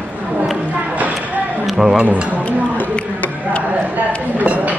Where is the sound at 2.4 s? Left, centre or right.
Left.